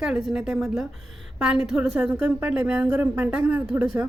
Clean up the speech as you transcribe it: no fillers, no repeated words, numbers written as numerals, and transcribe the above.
काढायचं नाही त्यामधलं. पाणी थोडंसं अजून कमी पडलं, मी अजून गरम पाणी टाकणार थोडंसं.